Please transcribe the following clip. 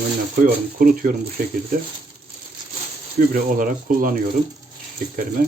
Önüne koyuyorum, kurutuyorum bu şekilde. Gübre olarak kullanıyorum çiçeklerime.